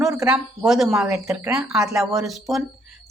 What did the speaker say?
100 gram கோதுமை மாவு எடுத்துருக்கிறேன். அதில் ஒரு ஸ்பூன்.